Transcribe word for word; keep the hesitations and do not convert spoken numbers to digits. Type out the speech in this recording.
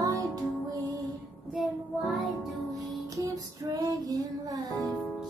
Why do we Then why do we keep stringing life?